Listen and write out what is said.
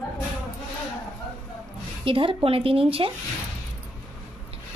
इधर 2.75 इंच है।